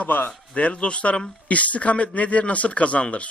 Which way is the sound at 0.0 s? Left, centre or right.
Left.